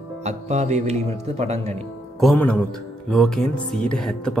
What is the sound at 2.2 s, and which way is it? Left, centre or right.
Speech, centre.